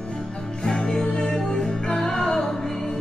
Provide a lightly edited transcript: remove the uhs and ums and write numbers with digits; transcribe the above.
How can you live without me?